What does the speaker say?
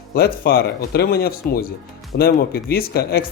LED-фари, утримання в смузі, пневмопідвіска.